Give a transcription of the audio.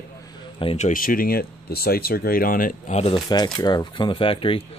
I enjoy shooting it. The sights are great on it, out of the factory, or from the factory.